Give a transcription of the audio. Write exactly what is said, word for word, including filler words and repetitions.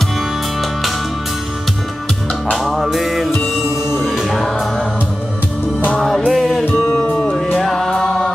Hallelujah. Hallelujah.